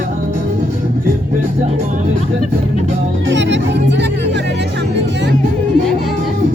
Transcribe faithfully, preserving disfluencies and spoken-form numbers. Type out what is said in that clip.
চেপে যাও। কি করে রে সামনে দিয়ে?